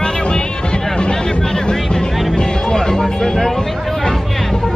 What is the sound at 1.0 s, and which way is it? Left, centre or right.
Speech, left.